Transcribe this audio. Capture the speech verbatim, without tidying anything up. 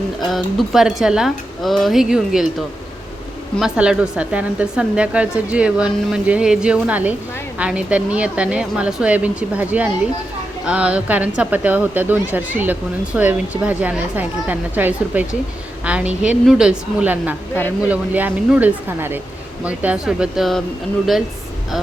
अ, दुपारच्याला अ, हे घेऊन गेलतो मसाला डोसा. त्यानंतर संध्याकाळचं जेवण म्हणजे हे जेवून आले आणि त्यांनी येताना मला सोयाबीनची भाजी आणली, अ, कारण चपात्या होत्या दोन चार शिल्लक म्हणून सोयाबीनची भाजी आणायला सांगितली त्यांना चाळीस रुपयाची. आणि हे नूडल्स मुलांना, कारण मुलं म्हणले आम्ही नूडल्स खाणार आहे. मग त्यासोबत नूडल्स.